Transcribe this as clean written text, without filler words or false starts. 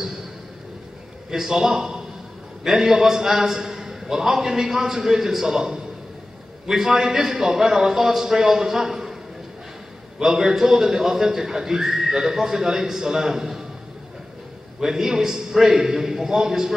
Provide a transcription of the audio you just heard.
His salah. Many of us ask, well, how can we concentrate in salah? We find it difficult, right? Our thoughts stray all the time. Well, we're told in the authentic hadith that the Prophet ﷺ, when he was praying, when he performed his